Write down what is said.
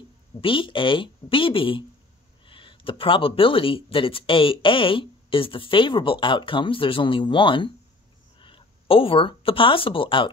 BA, BB. The probability that it's AA is the favorable outcomes, there's only one, over the possible outcomes.